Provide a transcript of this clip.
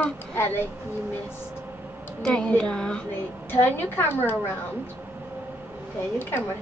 Ellie, you missed. Don't you dare. Turn your camera around. Turn your camera.